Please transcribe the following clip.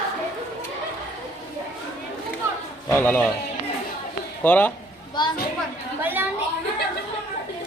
బాగుందా? కూర? భలే ఉంది.